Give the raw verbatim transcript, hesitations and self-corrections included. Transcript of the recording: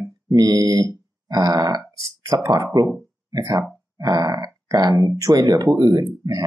มี support group นะครับ การช่วยเหลือผู้อื่นนะฮะ